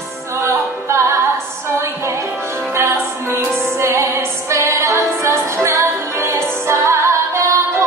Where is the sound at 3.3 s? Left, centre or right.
Right.